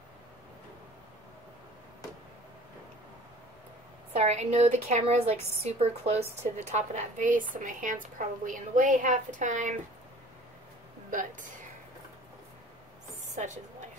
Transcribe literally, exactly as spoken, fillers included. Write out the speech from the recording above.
Sorry, I know the camera is like super close to the top of that vase, so my hand's probably in the way half the time, but such is life.